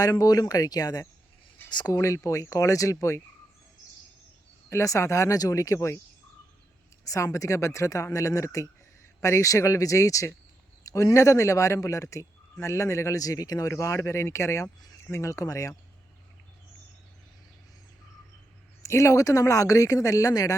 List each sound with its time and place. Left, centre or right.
0.0 s speech: left
1.9 s speech: left
4.7 s speech: left
7.0 s speech: left
18.8 s speech: left